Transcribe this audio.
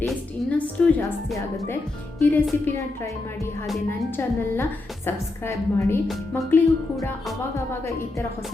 Taste ಇನ್ನಷ್ಟು ಜಾಸ್ತಿ ಆಗುತ್ತೆ. ಈ ರೆಸಿಪಿನ ಟ್ರೈ ಮಾಡಿ, ಹಾಗೆ ನನ್ನ ಚಾನಲ್ನ ಸಬ್ಸ್ಕ್ರೈಬ್ ಮಾಡಿ. ಮಕ್ಕಳಿಗೂ ಕೂಡ ಅವಾಗವಾಗ ಈ ಥರ ಹೊಸ.